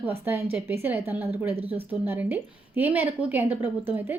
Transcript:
వస్తాయని చెప్పేసి రైతన్నలందరూ కూడా ఎదురు చూస్తున్నారండి. ఈ మేరకు కేంద్ర ప్రభుత్వం అయితే